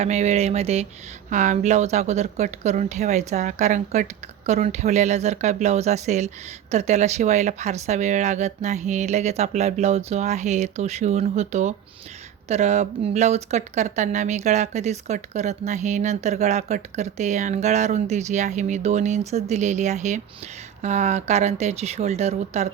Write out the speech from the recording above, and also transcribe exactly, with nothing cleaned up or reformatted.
रिकाम्या वेळेमध्ये ब्लाऊज अगोदर कट करून ठेवायचा, कारण कट करून ठेवलेला जर का ब्लाऊज असेल तर त्याला शिवायला फारसा वेळ लागत नाही, लगेच आपला ब्लाऊज जो आहे तो शिवून होतो. तर ब्लाऊज कट करताना मी गळा कधीच कट करत नाही, नंतर गळा कट करते. आणि गळा रुंदी जी आहे मी दोन इंचच दिलेली आहे, कारण त्याची शोल्डर उतार.